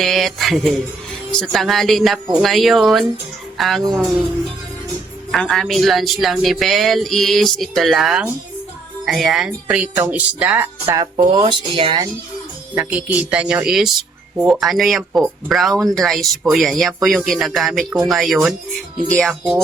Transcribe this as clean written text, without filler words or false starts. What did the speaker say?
So tanghali na po ngayon. Ang aming lunch lang ni Belle is ito lang. Ayan, pritong isda. Tapos, ayan, nakikita nyo is, ano yan po, brown rice po yan. Yan po yung ginagamit ko ngayon. Hindi ako